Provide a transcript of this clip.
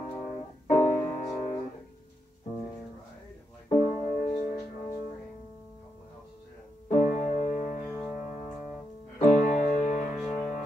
So I was like, "Do you need a ride?" I'm like, "No, we're just right there on Spring, a couple of houses in." Yeah. I don't know.